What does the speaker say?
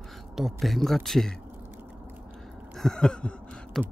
또 뱀같이 또.